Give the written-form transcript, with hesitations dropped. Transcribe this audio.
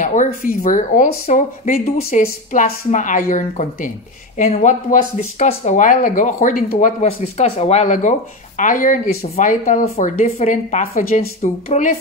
Or fever also reduces plasma iron content. And what was discussed a while ago, according to what was discussed a while ago, iron is vital for different pathogens to proliferate.